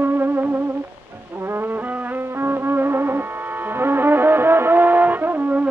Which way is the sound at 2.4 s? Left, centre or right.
Right.